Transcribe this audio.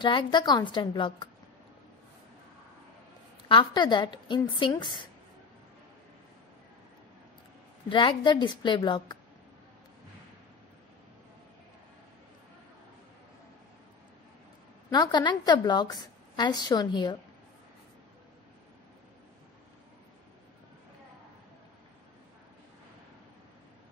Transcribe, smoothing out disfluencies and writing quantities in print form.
Drag the constant block. After that, in sinks, drag the display block. Now connect the blocks as shown here.